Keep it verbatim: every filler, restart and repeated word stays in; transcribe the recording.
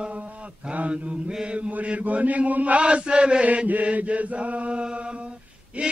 Kandi umwe muri rwo ni nk'umwase benyegeza.